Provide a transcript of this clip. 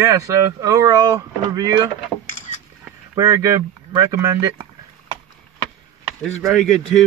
Yeah, so overall review, very good, recommend it. This is very good too.